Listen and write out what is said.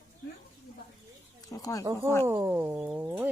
ค่อยๆ โอ้โห ค่อย